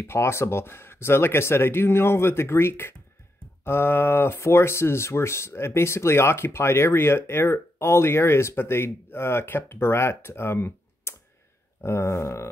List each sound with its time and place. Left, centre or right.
0.0 s speech: left
11.8 s a sound: left
12.1 s wail: left